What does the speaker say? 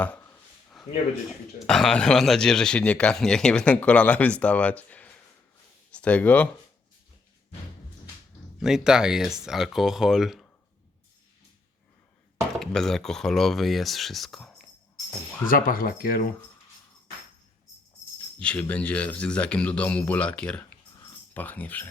Nie będzie ćwiczeń. Ale mam nadzieję, że się nie kapnie, jak nie będą kolana wystawać z tego. No i tak jest alkohol. Bezalkoholowy jest wszystko. Zapach lakieru. Dzisiaj będzie zygzakiem do domu, bo lakier pachnie wszędzie.